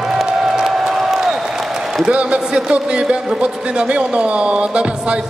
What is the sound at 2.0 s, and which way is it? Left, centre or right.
A man's voice, right.